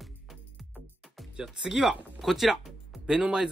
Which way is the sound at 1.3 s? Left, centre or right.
Centre.